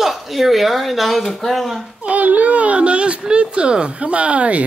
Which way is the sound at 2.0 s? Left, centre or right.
Right.